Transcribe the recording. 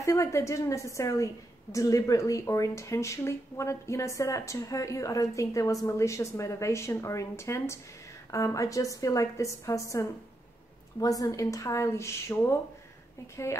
I feel like they didn't necessarily deliberately or intentionally want to, you know, set out to hurt you. I don't think there was malicious motivation or intent. I just feel like this person wasn't entirely sure, okay?